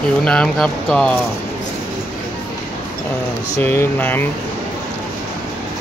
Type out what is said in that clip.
หิวน้ำครับก็ ซื้อน้ำ